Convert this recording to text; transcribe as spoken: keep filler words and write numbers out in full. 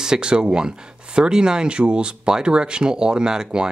six oh one, thirty-nine joules, bidirectional automatic wind.